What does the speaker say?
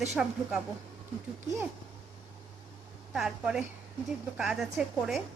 সব ঢুকাবো, ঢুকিয়ে তারপরে যেগুলো কাজ আছে করে।